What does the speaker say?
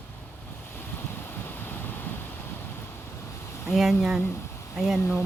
Ayan yan. Ayan no.